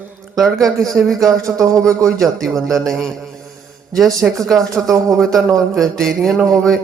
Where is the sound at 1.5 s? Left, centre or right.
Right.